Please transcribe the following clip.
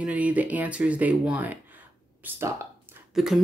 The answers they want. Stop. The